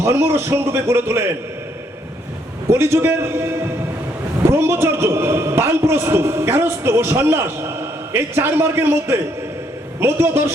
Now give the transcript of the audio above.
ধর্মরক্ষণ রূপে গড়ে তোলেন। কলিযুগের ব্রহ্মচর্য, বানপ্রস্থ, গার্হস্থ্য ও সন্ন্যাস এই চার মার্গের মধ্যে মতুয়া দর্শন।